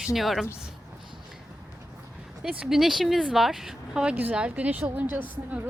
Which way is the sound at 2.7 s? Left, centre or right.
Centre.